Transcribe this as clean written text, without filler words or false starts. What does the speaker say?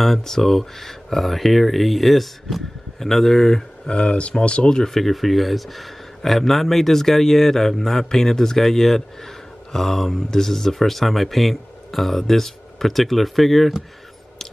So here he is, another small soldier figure for you guys. I have not made this guy yet. I have not painted this guy yet. This is the first time I paint this particular figure.